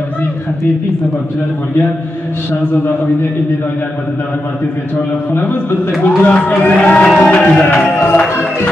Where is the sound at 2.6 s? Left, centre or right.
Left.